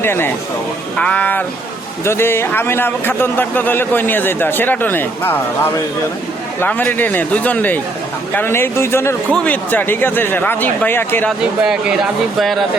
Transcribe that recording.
মেরিডিয়ানে। আর যদি আমিনা খাতুন থাকতো তাহলে কই নিয়ে যেতা? শেরাটনে? না, লামেরিডিয়ানে। দুইজন নেই, কারণ এই দুইজনের খুব ইচ্ছা, ঠিক আছে, রাজীব ভাইয়াকে, রাজীব ভাইয়াকে, রাজীব ভাইয়ের হাতে।